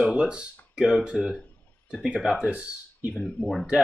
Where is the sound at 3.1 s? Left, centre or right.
Centre.